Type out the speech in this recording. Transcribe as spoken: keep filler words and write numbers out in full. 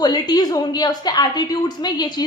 Qualities होंगी या उसके एटीट्यूड्स में ये चीज।